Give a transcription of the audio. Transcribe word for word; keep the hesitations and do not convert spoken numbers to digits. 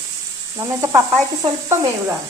എന്ന് വെച്ചാൽ പപ്പായക്ക് സ്വല്പം വേവ് കാണും.